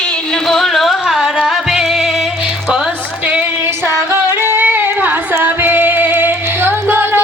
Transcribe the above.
দিনগুলো হারাবে, কষ্টের সাগরে ভাসাবে।